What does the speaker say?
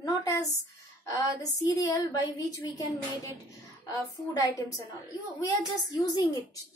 Not as the cereal by which we can make it food items and all. We are just using it.